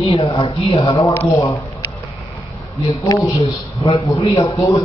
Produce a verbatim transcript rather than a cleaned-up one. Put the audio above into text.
Aquí a Jarabacoa y entonces recorría todo.